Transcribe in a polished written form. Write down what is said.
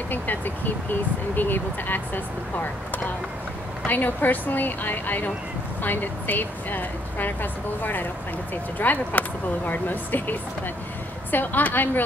I think that's a key piece in being able to access the park. I know personally, I don't find it safe to run across the Boulevard. I don't find it safe to drive across the Boulevard most days. But so I'm